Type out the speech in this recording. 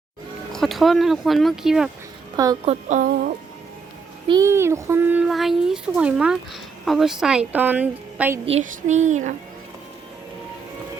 ขอโทษนะทุกคนเมื่อกี้แบบเผลอกดออก นี่ทุกคนลายนี้สวยมาก เอาไปใส่ตอนไปดิสนีย์นะ